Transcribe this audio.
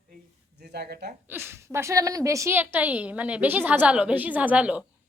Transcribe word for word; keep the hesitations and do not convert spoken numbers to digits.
এই যে জায়গাটা। বাসাটা মানে বেশি একটা ই, মানে বেশি ঝাঁঝালো, বেশি ঝাঁঝালো।